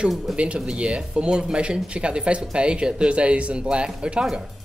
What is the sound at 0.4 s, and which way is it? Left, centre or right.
Speech, right.